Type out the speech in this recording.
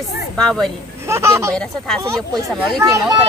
Babri game भइरहेछ, थाहा छैन यो पैसामा हो कि केमा हो, तर।